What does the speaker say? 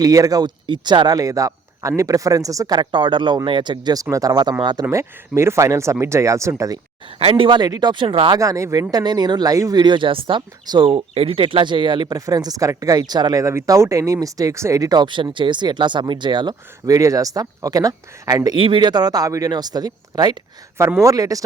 క్లియర్గా ఇచ్చారా లేదా, అన్ని ప్రిఫరెన్సెస్ కరెక్ట్ ఆర్డర్లో ఉన్నాయా చెక్ చేసుకున్న తర్వాత మాత్రమే మీరు ఫైనల్ సబ్మిట్ చేయాల్సి ఉంటుంది. అండ్ ఇవాళ ఎడిట్ ఆప్షన్ రాగానే వెంటనే నేను లైవ్ వీడియో చేస్తా. సో ఎడిట్ ఎట్లా చేయాలి, ప్రిఫరెన్సెస్ కరెక్ట్గా ఇచ్చారా లేదా, without any mistakes edit option చేసి ఎట్లా సబ్మిట్ చేయాలో వీడియో చేస్తా, ఓకేనా? అండ్ ఈ వీడియో తర్వాత ఆ వీడియోనే వస్తుంది, right? For more latest.